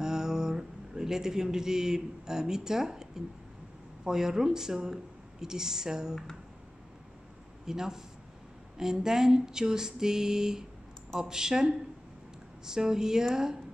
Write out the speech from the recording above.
relative humidity meter for your room, so it is enough. And then choose the option. So here.